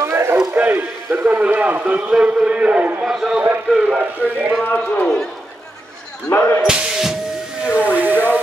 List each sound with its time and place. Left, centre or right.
0.0 s a sound: right
0.6 s a man's voice: right
3.1 s a man's voice: centre
4.0 s speech: right
4.6 s a man's voice: centre
6.6 s speech: centre